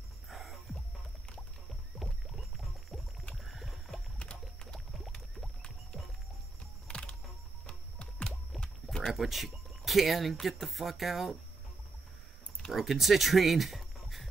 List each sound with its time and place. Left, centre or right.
0.3 s music: centre
1.7 s music: centre
3.4 s a sound: centre
4.2 s music: left
4.7 s a sound: centre
6.9 s music: centre
8.5 s a sound: centre
9.1 s speech: centre
12.7 s speech: centre